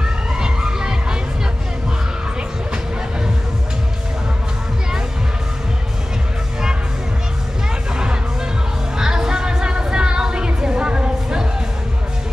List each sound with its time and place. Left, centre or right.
0.4 s music: centre
7.9 s music: centre